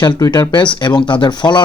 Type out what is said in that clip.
Twitter page এবং তাদের follower.